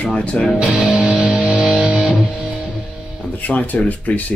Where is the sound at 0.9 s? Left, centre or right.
Centre.